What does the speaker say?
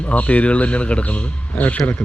ആ പേരുകളിൽ തന്നെയാണ് കിടക്കുന്നത്.